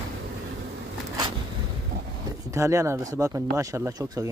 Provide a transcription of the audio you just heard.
İtalyan arısı bakın maşallah çok.